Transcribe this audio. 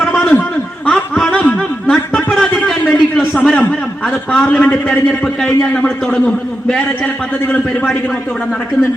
പണമാണ്. ആ പണം നഷ്ടപ്പെടാതിരിക്കാൻ വേണ്ടിയിട്ടുള്ള സമരം അത് പാർലമെന്റ് തെരഞ്ഞെടുപ്പ് കഴിഞ്ഞാൽ നമ്മൾ തുടങ്ങും. വേറെ ചില പദ്ധതികളും പരിപാടികളും ഒക്കെ ഇവിടെ നടക്കുന്നുണ്ട്.